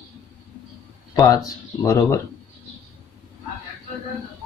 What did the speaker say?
5 बरोबर.